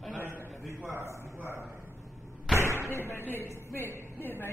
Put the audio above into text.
Di qua, di qua.